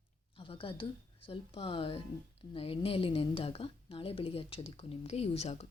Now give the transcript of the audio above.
ಆವಾಗ ಅದು ಸ್ವಲ್ಪ ಎಣ್ಣೆಯಲ್ಲಿ ನೆಂದಾಗ ನಾಳೆ ಬೆಳಿಗ್ಗೆ ಹಚ್ಚೋದಕ್ಕೂ ನಿಮಗೆ ಯೂಸ್ ಆಗುತ್ತೆ.